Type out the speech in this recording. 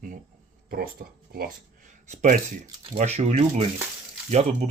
Ну, просто клас. Спеції ваші улюблені. Я тут буду.